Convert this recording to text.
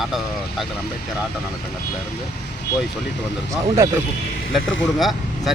Doctor Ambedkar auto நல சங்கத்திலேருந்து போய் சொல்லிட்டு வந்திருக்கோம். லெட்ரு கொடுங்க.